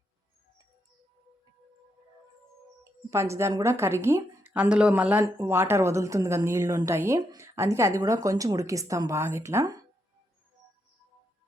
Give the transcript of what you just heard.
పంచదార కూడా కరిగి అందులో మళ్ళీ వాటర్ వదులుతుంది కదా, నీళ్ళు ఉంటాయి, అందుకే అది కూడా కొంచెం ఉడికిస్తాం బాగా ఇట్లా.